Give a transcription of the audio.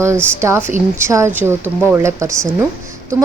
Staff incharge ತುಂಬ ಒಳ್ಳೆ ಪರ್ಸನ್ನು, ತುಂಬ.